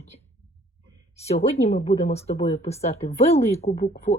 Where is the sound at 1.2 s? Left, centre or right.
Centre.